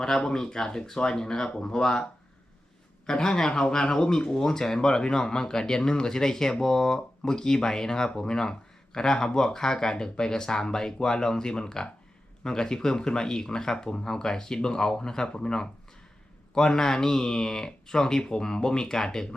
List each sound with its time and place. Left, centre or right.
0.0 s speech: centre
3.1 s speech: centre